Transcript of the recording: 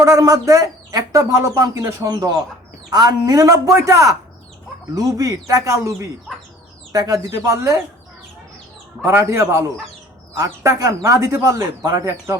100টার মধ্যে একটা ভালো পান কিনা সন্দেহ, আর 99টা লুবি, টাকা লুবি। টাকা দিতে পারলে ভাড়াটিয়া ভালো, আর টাকা না দিতে পারলে ভাড়াটিয়া একটা।